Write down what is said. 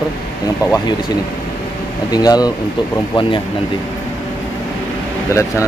Dengan Pak Wahyu di sini. Dan tinggal untuk perempuannya nanti. Kita lihat sana.